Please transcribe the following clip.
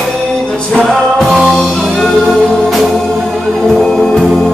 The.